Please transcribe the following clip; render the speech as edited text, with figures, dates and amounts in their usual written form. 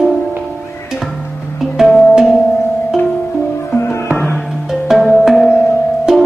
(no speech)